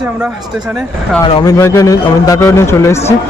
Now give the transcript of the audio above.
আমরা স্টেশনে, আর অমিত ভাইকে নিয়ে, অমিত দাকেও নিয়ে চলে এসেছি।